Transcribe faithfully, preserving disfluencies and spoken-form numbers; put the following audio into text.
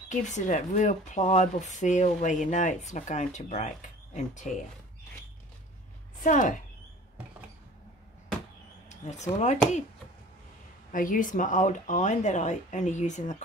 Gives it a real pliable feel where you know it's not going to break and tear. So that's all I did. I used my old iron that I only use in the